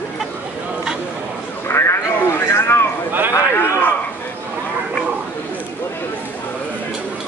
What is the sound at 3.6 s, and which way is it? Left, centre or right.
Speech, left.